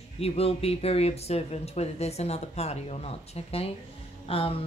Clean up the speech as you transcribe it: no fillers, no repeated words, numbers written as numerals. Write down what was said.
You will be very observant whether there's another party or not, okay?